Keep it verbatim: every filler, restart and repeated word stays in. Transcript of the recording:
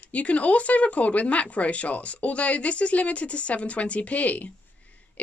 You can also record with macro shots, although this is limited to seven twenty p.